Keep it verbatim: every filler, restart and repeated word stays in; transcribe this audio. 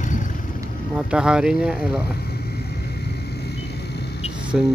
Mataharinya elok. Senja.